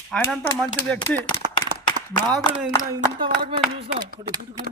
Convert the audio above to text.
ఆయనంత మంచి వ్యక్తి మాకు ఇంతవరకు మేము చూసినాం.